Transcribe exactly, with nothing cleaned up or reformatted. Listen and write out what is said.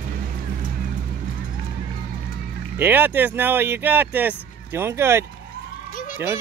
You got this, Noah. You got this. Doing good. Doing